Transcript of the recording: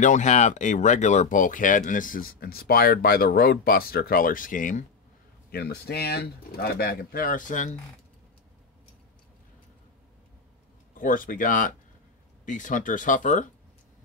Don't have a regular bulkhead, and this is inspired by the Roadbuster color scheme. Get him to stand. Not a bad comparison. Of course, we got Beast Hunter's Huffer.